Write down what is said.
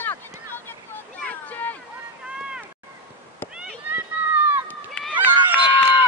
Szybciej!